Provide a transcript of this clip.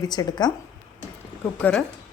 വേവിച്ചെടുക്കാം. കുക്കറ്.